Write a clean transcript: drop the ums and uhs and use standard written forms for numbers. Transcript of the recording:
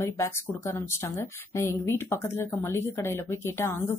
மாதிரி பேக்ஸ் கொடுக்க ஆரம்பிச்சிட்டாங்க. நான் எங்கள் வீட்டு பக்கத்தில் இருக்க மளிகை கடையில் போய் கேட்டால் அங்கே